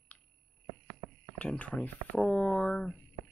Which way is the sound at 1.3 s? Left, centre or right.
Left.